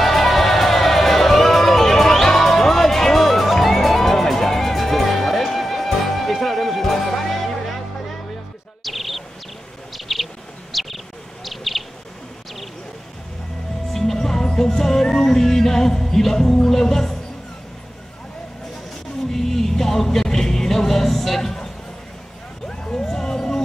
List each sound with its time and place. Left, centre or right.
0.0 s music: centre
8.8 s bird: centre
13.9 s music: centre
19.3 s music: centre
22.7 s music: centre